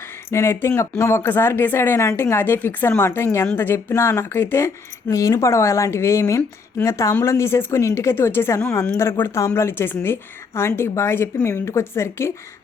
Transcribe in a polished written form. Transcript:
నేనైతే ఇంకా ఒక్కసారి డిసైడ్ అయినా అంటే ఇంకా అదే ఫిక్స్ అనమాట. ఇంక ఎంత చెప్పినా నాకైతే ఇంక ఇనుపడవు అలాంటివి ఏమి. ఇంకా తాంబూలం తీసేసుకుని ఇంటికైతే వచ్చేసాను. అందరికి కూడా తాంబూలాలు ఇచ్చేసింది. ఆంటీకి బాయ్ చెప్పి మేము ఇంటికి వచ్చేసరికి.